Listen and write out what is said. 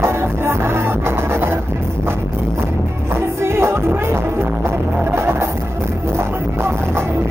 It feels real good.